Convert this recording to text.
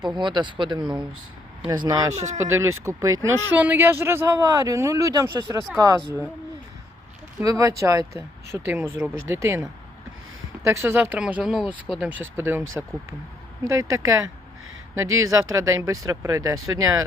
Погода, сходимо в Новус. Не знаю, щось подивлюсь купити. Ну що, ну я ж розговорю, ну людям щось розказую. Вибачайте, що ти йому зробиш, дитина. Так що завтра, може, в Новус сходимо, щось подивимося, купимо. Да й таке. Надіюсь, завтра день швидко пройде. Сьогодні.